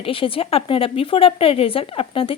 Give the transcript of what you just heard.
এসেছে। আপনারা before after result আপনাদের।